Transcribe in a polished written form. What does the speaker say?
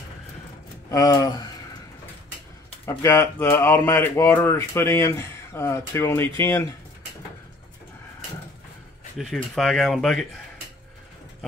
I've got the automatic waterers put in, two on each end. Just use a 5-gallon bucket.